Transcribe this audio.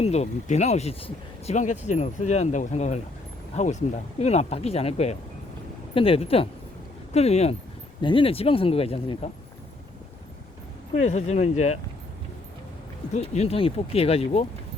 도 변함없이 지방자치제는 없어져야 한다고 생각을 하고 있습니다. 이건 바뀌지 않을 거예요. 근데 어쨌든 그러면 내년에 지방선거가 있지 않습니까? 그래서 저는 이제 윤통이 복귀해가지고.